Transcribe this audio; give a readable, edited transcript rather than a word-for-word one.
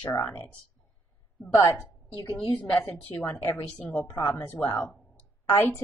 On it. But you can use method 2 on every single problem as well. I